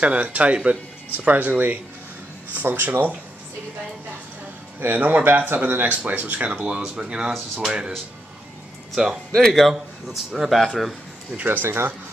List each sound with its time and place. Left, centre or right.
0.0 s speech: right
2.5 s speech: right
4.7 s speech: right; by 7.3 s centre
7.3 s a man's voice: centre
8.9 s speech: centre
9.3 s a man's voice: centre
11.3 s speech: right